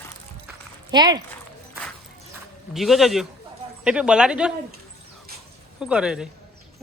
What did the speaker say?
હેડ. જીગો જજો એ પે બલારી જો, શું કરે રે?